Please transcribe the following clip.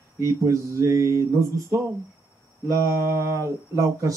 Y pues nos gustó la ocasión.